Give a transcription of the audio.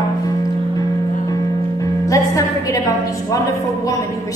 Let's not forget about these wonderful women who were